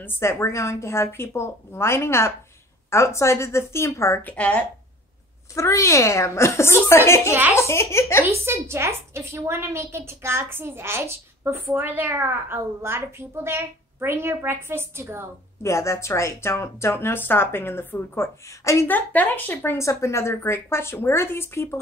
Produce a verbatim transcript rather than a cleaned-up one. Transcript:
That we're going to have people lining up outside of the theme park at three A M We suggest, we suggest if you want to make it to Galaxy's Edge before there are a lot of people there, bring your breakfast to go. Yeah, that's right. Don't, don't no stopping in the food court. I mean, that, that actually brings up another great question. Where are these people